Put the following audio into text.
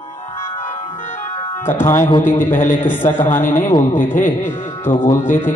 कथाएं होती थी पहले, किस्सा कहानी नहीं बोलते थे, तो बोलते थे।